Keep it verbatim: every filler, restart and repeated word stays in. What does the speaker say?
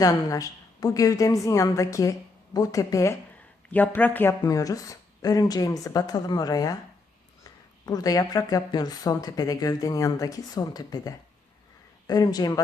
Hanımlar, bu gövdemizin yanındaki bu tepeye yaprak yapmıyoruz. Örümceğimizi batalım oraya. Burada yaprak yapmıyoruz son tepede, gövdenin yanındaki son tepede. Örümceğimi